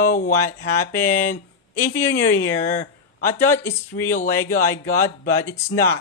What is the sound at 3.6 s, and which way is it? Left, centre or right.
Speech, centre.